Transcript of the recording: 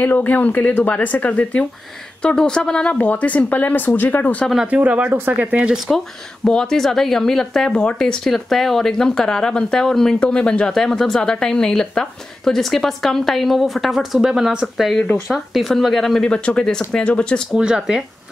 लोग हैं उनके लिए दोबारा से कर देती हूँ। तो डोसा बनाना बहुत ही सिंपल है। मैं सूजी का डोसा बनाती हूँ, रवा डोसा कहते हैं जिसको। बहुत ही ज़्यादा यम्मी लगता है, बहुत टेस्टी लगता है और एकदम करारा बनता है और मिनटों में बन जाता है, मतलब ज़्यादा टाइम नहीं लगता। तो जिसके पास कम टाइम हो वो फटाफट सुबह बना सकता है ये डोसा। टिफ़िन वगैरह में भी बच्चों के दे सकते हैं जो बच्चे स्कूल जाते हैं।